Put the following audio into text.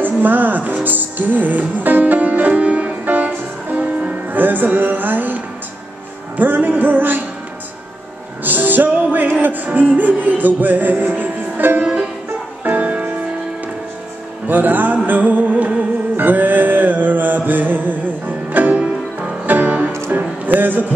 My skin. There's a light burning bright, showing me the way. But I know where I've been. There's a